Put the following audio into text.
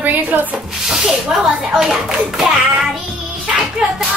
Bring it closer. Okay, where was it? Oh yeah. Daddy Shark.